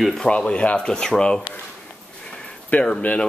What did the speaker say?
You would probably have to throw bare minimum.